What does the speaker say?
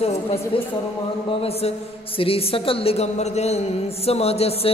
उपस्थित सर्वमानुभावस्य श्री सकल दिगंबर जैन समाजस्य।